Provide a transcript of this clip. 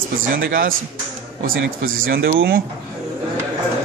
Exposición de gas o sin exposición de humo.